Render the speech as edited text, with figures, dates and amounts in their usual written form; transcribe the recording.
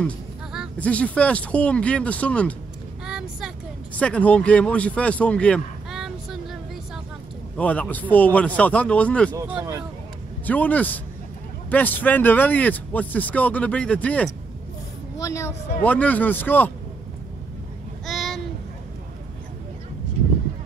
Uh-huh. Is this your first home game to Sunderland? Second. Second home game. What was your first home game? Sunderland v Southampton. Oh, that was 4-1 at Southampton, wasn't it? 4-0. Jonas, best friend of Elliot, what's the score going to be today? 1-0. 1-0 is going to score.